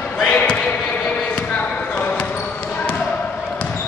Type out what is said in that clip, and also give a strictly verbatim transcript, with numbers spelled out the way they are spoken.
Wait, wait, wait, wait, wait, stop. Let's go, let's go.